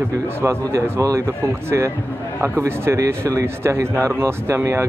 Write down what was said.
Že by vás ľudia aj zvolili do funkcie, ako by ste riešili vzťahy s národnosťami, ak